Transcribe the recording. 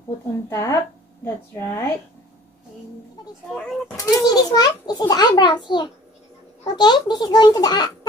Put on top. That's right. You see this one? This is the eyebrows here. Okay, this is going to the